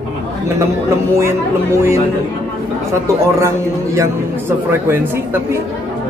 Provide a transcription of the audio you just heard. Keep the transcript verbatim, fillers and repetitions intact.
Nemu, nemuin nemuin satu orang yang sefrekuensi tapi.